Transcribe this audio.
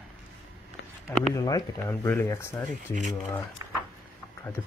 I really like it. I'm really excited to try to